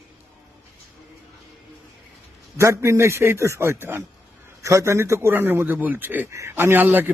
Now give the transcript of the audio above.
যার পীর নেই সেই তো শয়তান। শয়তানই তো কোরআনের মধ্যে বলছে আমি আল্লাহকে।